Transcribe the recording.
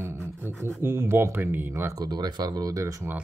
Un buon pennino, ecco, dovrei farvelo vedere su un altro.